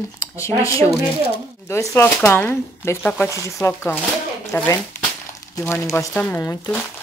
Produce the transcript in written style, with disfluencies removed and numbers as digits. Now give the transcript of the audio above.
Chimichurri. Dois flocão, dois pacotes de flocão, tá vendo? Que o Rony gosta muito.